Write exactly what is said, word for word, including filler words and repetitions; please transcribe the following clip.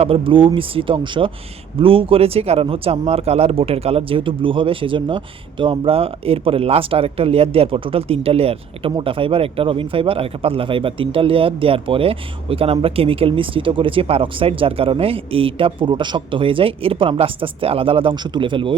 আবার ব্লু মিশ্রিত অংশ। ব্লু করেছি কারণ হচ্ছে আমার কালার, বোটের কালার যেহেতু ব্লু হবে সেজন্য। তো আমরা এরপরে লাস্ট আরেকটা লেয়ার দেওয়ার পর টোটাল তিনটা লেয়ার, একটা মোটা ফাইবার, একটা রবিন ফাইবার আর একটা পাতলা ফাইবার, তিনটা লেয়ার দেওয়ার পরে ওইখানে আমরা কেমিক্যাল মিশ্রিত করেছি পারঅক্সাইড, যার কারণে এইটা পুরোটা শক্ত হয়ে যায়। এরপর আমরা আস্তে আস্তে আলাদা আলাদা অংশ তুলে ফেলবো।